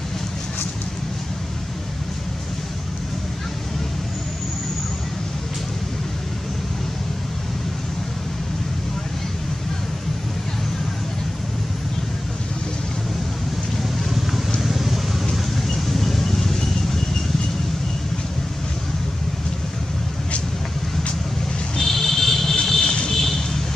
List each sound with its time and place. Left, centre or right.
13.8 s vehicle: centre
21.7 s vehicle: centre